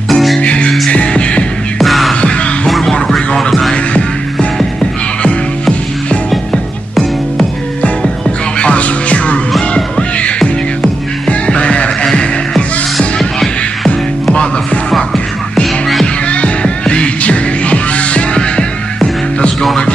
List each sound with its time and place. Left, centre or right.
0.1 s music: centre
0.4 s music: left
1.8 s music: centre
2.2 s music: left
2.8 s music: centre
3.7 s music: left
6.5 s music: centre
8.5 s music: left
11.2 s music: left
14.3 s music: left
15.6 s music: centre
16.3 s music: left